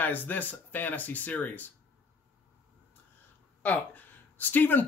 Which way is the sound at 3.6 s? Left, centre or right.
Left.